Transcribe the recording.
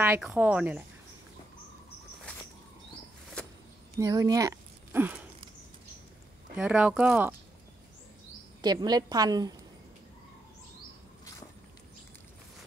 ต้ข้อเนี่ยแหละ เนี่ยพวกเนี้ย เดี๋ยวเราก็ เก็บเมล็ดพันธุ์